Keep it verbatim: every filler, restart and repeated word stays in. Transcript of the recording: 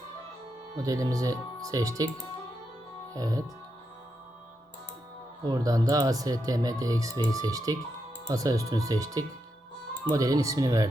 Modelimizi seçtik. Evet. Buradan da A S T M D X V'yi seçtik. Masa üstünü seçtik. Modelin ismini verdik.